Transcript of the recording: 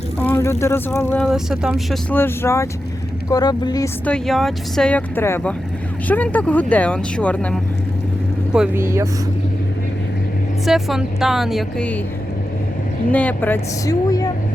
О, люди розвалилися, там щось лежать, кораблі стоять, все як треба. Що він так гуде, он чорним повіяв? Це фонтан, який не працює.